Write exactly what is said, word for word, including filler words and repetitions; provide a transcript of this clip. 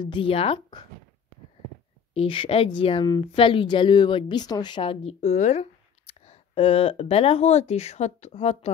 Diák és egy ilyen felügyelő vagy biztonsági őr ö, belehalt, és hat, hatan.